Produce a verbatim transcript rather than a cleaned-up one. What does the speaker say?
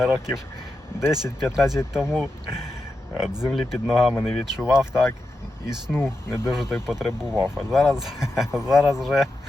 Років десять-п'ятнадцять тому от землі під ногами не відчував, так, і сну не дуже то й потребував. А зараз, зараз вже.